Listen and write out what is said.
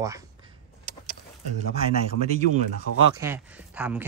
เออแล้วภายในเขาไม่ได้ยุ่งเลยนะเขาก็แค่ทำแค่